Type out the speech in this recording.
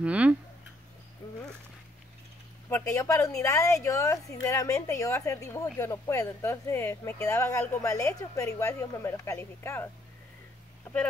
Porque yo para unidades, yo sinceramente, yo hacer dibujos yo no puedo. Entonces me quedaban algo mal hechos, pero igual siempre me los calificaban. Pero